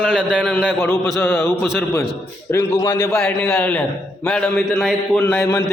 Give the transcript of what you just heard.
लागल्या दयानंद गायकवाड उपसरपंच, रिंकू गांधी बाहेर निघायला लागल्यात. मॅडम इथं नाहीत, कोण नाही म्हणते.